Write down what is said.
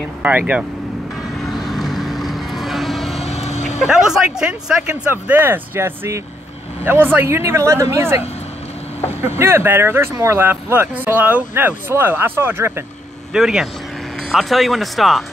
All right, go. That was like 10 seconds of this, Jesse. That was like, you didn't even let the music. Do it better. There's more left. Look, slow. No, slow. I saw it dripping. Do it again. I'll tell you when to stop.